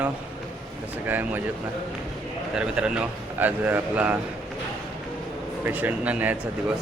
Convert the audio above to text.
कसं काय, मजेत ना? तर मित्रांनो, आज आपला पेशंटना न्यायचा दिवस.